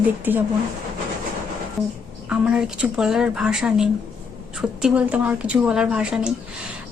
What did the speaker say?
দেখতে যাবো না। আমার আর কিছু বলার ভাষা নেই, সত্যি বলতে আমার আর কিছু বলার ভাষা নেই।